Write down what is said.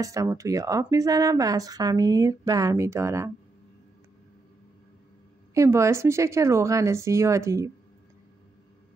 دستم رو توی آب می‌زنم و از خمیر برمیدارم. این باعث می‌شه که روغن زیادی.